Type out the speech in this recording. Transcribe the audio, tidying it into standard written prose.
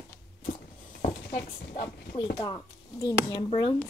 Next up, we got Dean Ambrose.